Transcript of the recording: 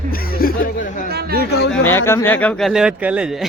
Makeup makeup કરી લે, કરી લેજે.